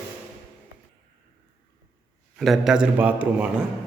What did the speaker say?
അതിന്റെ അറ്റാച്ച്ഡ് ബാത്റൂമാണ്.